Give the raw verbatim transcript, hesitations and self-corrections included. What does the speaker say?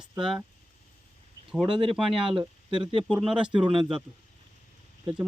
रस्ता थोडं जरी पाणी आलं तर ते पूर्ण रस्त्यावरूनच जातं. त्याच्यामुळे.